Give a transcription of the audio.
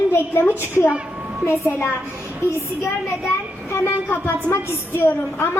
Reklamı çıkıyor mesela. Birisi görmeden hemen kapatmak istiyorum ama.